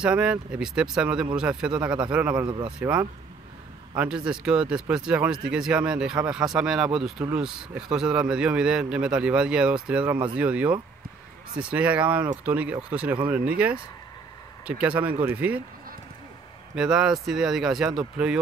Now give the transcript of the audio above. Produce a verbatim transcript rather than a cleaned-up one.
Επιστέψαμε ότι μπορούσαμε φέτος να καταφέρουμε να πάρουμε το πρωτάθλημα. Αν και στις, τις πρώτες τρεις αγωνιστικές είχαμε, είχαμε, χάσαμε από τους Τούλους εκτός έδρας με δύο μηδέν και με τα Λιβάδια εδώ στην έδρα μας δύο δύο. Στη συνέχεια έκαναμε οκτώ, οκτώ συνεχόμενες νίκες και πιάσαμε κορυφή. Μετά στη διαδικασία των play.